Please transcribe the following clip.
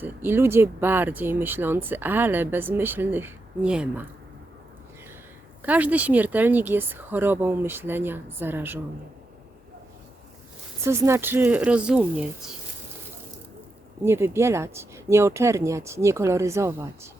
I ludzie bardziej myślący, ale bezmyślnych nie ma. Każdy śmiertelnik jest chorobą myślenia zarażony. Co znaczy rozumieć? Nie wybielać, nie oczerniać, nie koloryzować.